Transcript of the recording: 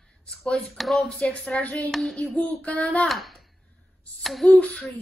Сквозь гром всех сражений и гул канонад. Слушай.